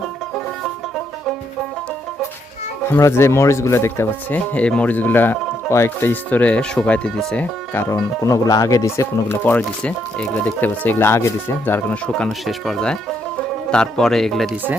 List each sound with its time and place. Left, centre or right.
0.3 s music: centre
3.0 s speech: left
4.3 s speech: left
6.4 s speech: centre
7.7 s speech: left
7.9 s speech: left
9.5 s speech: left
10.9 s speech: left
11.6 s speech: left
13.7 s speech: centre